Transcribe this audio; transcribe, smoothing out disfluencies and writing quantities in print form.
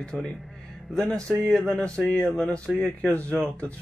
Diturinë. Dhe nëse je, dhe nëse je, dhe nëse je, kjo zgjatet.